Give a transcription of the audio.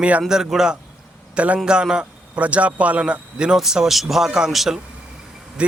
మీ అందరికి కూడా తెలంగాణ ప్రజాపాలన దినోత్సవ శుభాకాంక్షలు.